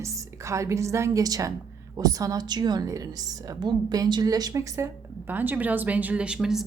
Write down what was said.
Kalbinizden geçen o sanatçı yönleriniz. Bu bencilleşmekse bence biraz bencilleşmeniz.